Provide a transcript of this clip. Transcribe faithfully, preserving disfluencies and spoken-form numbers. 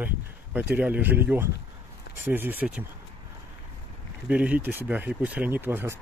Потеряли жилье в связи с этим. Берегите себя, и пусть хранит вас Господь.